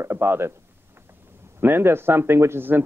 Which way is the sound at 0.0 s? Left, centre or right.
Right.